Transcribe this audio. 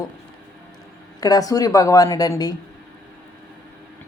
ఇక్కడ సూర్య భగవానుడండి.